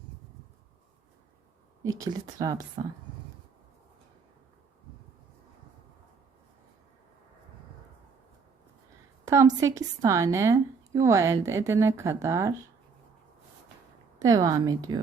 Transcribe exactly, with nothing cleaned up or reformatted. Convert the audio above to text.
İkili trabzan. Tam sekiz tane yuva elde edene kadar devam ediyorum.